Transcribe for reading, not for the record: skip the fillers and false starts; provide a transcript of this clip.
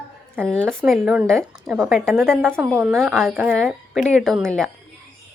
നല്ല സ്മെല്ലുണ്ട്. അപ്പോൾ പെട്ടെന്ന് ഇതെന്താ സംഭവം എന്ന് ആർക്കും അങ്ങനെ പിടികിട്ടൊന്നുമില്ല.